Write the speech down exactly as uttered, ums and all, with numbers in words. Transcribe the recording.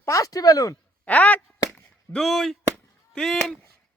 পাঁচটি বেলুন। এক, দুই, তিন।